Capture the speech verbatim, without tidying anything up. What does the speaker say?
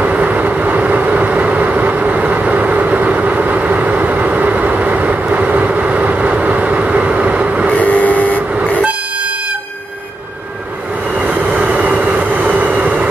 (no speech)